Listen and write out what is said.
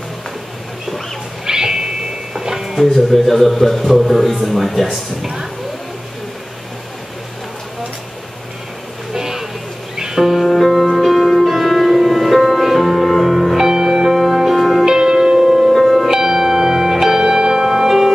这首歌叫做《But Poker Isn't My Destiny》。